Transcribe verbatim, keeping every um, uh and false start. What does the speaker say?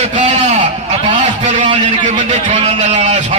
काला अब्बास पहलवान यानी कि बंदे चौहान दा लाना।